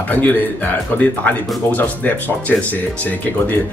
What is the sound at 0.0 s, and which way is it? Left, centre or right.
Speech, left.